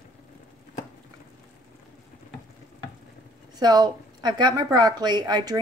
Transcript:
So I've got my broccoli. I